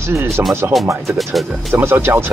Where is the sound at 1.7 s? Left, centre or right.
Right.